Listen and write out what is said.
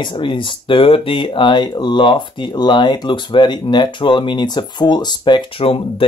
Really sturdy. I love the light, looks very natural. I mean, it's a full spectrum.